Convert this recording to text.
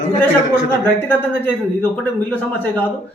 ఉద్దేశపూర్వకంగా వ్యక్తిగతంగా చేసింది. ఇది ఒకటి మిల్లు సమస్య కాదు.